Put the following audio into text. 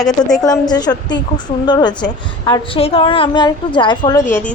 তো দেখলাম যে সত্যিই খুব সুন্দর হয়েছে। আর সেই কারণে আমি আর একটু জায়ফলও দিয়ে দিই।